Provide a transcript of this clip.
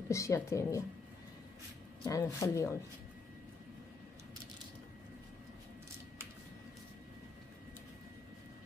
أشياء تانية، يعني نخليهم.